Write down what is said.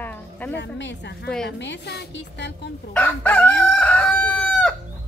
La mesa. La mesa, ajá, pues, la mesa, aquí está el comprobante, vean.